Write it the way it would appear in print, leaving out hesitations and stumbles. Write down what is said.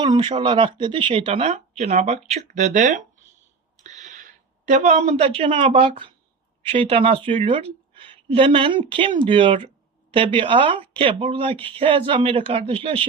Olmuş olarak dedi şeytana Cenab-ı Hak çık dedi. Devamında Cenab-ı Hak şeytana söylüyor. Lemen kim diyor tebi'a ke, buradaki ke zamiri kardeşler.